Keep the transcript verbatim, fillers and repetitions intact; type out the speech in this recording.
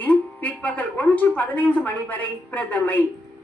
பிற்பகல் ஒன்று பதினைந்து மணி வரை பிரதமை.